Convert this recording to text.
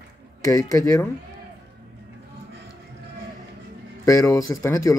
Que ahí cayeron. Pero se están etiolando.